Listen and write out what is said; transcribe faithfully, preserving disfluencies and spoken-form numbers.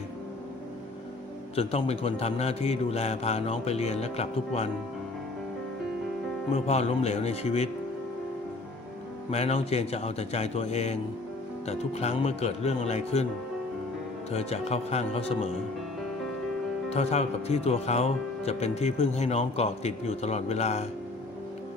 จนต้องเป็นคนทำหน้าที่ดูแลพาน้องไปเรียนและกลับทุกวัน เมื่อพ่อล้มเหลวในชีวิต แม้น้องเจนจะเอาแต่ใจตัวเอง แต่ทุกครั้งเมื่อเกิดเรื่องอะไรขึ้น เธอจะเข้าข้างเขาเสมอ เท่าๆกับที่ตัวเขาจะเป็นที่พึ่งให้น้องเกาะติดอยู่ตลอดเวลา